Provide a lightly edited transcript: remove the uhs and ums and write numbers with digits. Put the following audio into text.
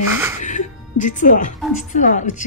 実はうち。